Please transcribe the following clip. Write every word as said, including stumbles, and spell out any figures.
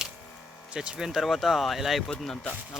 చచ్చిపోయిన తర్వాత ఎలా అయిపోతుంది అంతా.